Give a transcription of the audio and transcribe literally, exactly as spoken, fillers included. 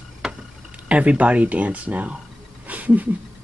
Everybody dance now.